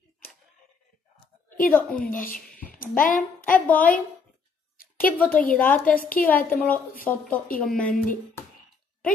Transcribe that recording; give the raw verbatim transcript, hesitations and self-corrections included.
Gli do un dieci, va bene? E voi che voto gli date? Scrivetemelo sotto i commenti.